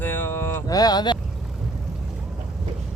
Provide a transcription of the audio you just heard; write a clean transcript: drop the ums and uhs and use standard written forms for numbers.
네, 안 돼.